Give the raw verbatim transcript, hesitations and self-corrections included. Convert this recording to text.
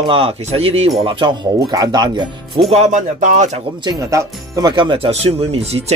啦。其實呢啲黃立倉好簡單嘅，苦瓜炆就得，就咁蒸就得。咁啊，今日就酸梅麵豉蒸。